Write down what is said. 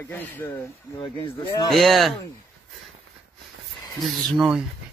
Against the snow. Yeah. This is snowy.